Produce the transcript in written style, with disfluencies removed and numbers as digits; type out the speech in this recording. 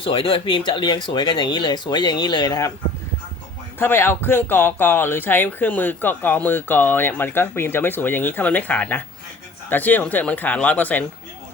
สวยด้วยฟิล์มจะเรียงสวยกันอย่างนี้เลย สวยอย่างนี้เลยนะครับ ถ้าไปเอาเครื่องกอกอหรือใช้เครื่องมือกอกอมือกอเนี่ยมันก็ฟิล์มจะไม่สวยอย่างนี้ถ้ามันไม่ขาดนะ แต่เชื่อผมเถอะมันขาด100%